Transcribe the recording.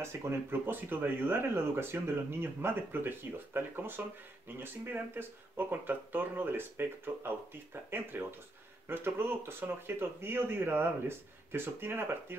Nace con el propósito de ayudar en la educación de los niños más desprotegidos, tales como son niños invidentes o con trastorno del espectro autista, entre otros. Nuestros productos son objetos biodegradables que se obtienen a partir